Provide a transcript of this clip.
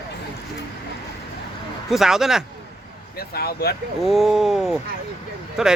ผู้สาวตัวน่ะ แม่สาวเบิด โอ้ เท่าไหร่